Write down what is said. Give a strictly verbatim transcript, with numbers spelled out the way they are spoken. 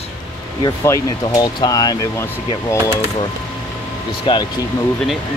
You're fighting it the whole time. It wants to get roll over. Just gotta keep moving it.